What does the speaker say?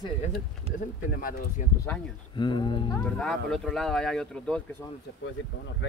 Ese tiene más de 200 años, ¿verdad? Por el otro lado allá hay otros dos que son, se puede decir que son los reyes.